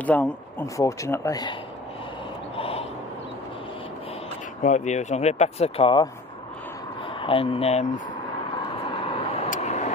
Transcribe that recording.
Down, unfortunately. Right, viewers, I'm going to get back to the car and.